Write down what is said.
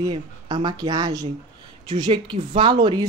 A maquiagem de um jeito que valorize.